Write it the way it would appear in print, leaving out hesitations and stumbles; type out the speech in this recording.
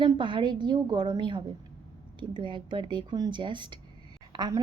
পাহাড়ে গিয়েও গরমই হবে, কিন্তু একবার দেখুন জাস্ট। আমরা।